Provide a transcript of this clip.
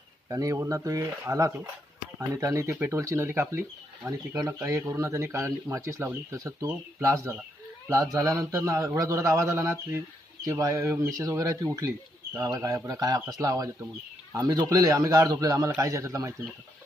त्यांनी येऊन ना तो आला तो आणि त्यांनी ते पेट्रोलची नली कापली आणि तिकडनं काही करून ना त्यांनी माचीस लावली. तसं तो ब्लास्ट झाला. ब्लास्ट झाल्यानंतर ना एवढा जोरात आवाज आला ना, ती जी बाय मिसेस वगैरे ती उठली, काय काय कसला आवाज येतो म्हणून. आम्ही झोपलेले, आम्ही गाढ झोपलेले, आम्हाला काहीच याच्यातलं माहिती नव्हतं.